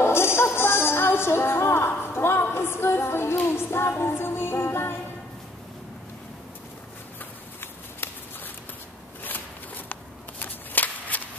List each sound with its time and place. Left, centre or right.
0.0 s music: left
8.0 s shuffling cards: left
9.2 s a sound: left